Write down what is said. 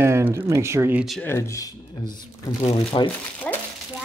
And make sure each edge is completely piped.